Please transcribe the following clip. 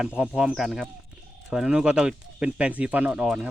พร้อม ๆ กันครับ ส่วนอันนู้นก็ต้องเป็นแปรงสีฟันอ่อนๆครับ